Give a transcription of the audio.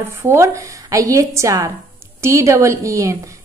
4 ये 4, TEEN।